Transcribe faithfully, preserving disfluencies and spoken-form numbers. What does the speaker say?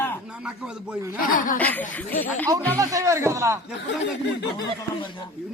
நான் நக்க வந்து போய் அவர் நல்லா செய்வாருங்க அதெல்லாம். எப்பதான் கட்டி முடிப்போம்? சொல்றேன் பாருங்க.